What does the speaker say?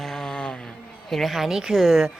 เห็นไหมคะนี่คือ